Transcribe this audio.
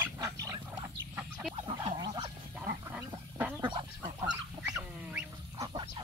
ដាក់ណាដាក់ណា។